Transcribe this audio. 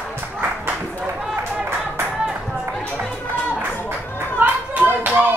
Great.